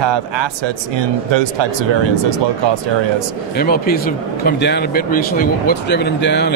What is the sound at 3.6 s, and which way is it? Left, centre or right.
Speech, centre.